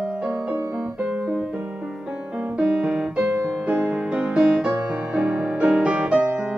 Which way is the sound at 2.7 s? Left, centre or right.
Right.